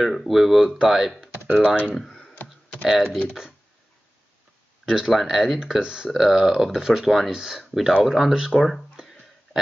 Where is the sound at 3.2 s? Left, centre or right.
Centre.